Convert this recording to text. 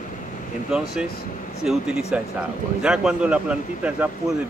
Entonces se utiliza esa agua. Ya cuando la plantita ya puede